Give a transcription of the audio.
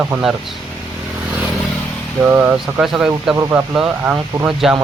होणारच. तर सकाळी सकाळी उठल्याबरोबर आपलं अंग पूर्ण जाम.